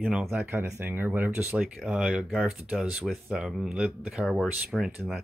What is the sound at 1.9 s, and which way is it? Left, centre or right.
Speech, centre.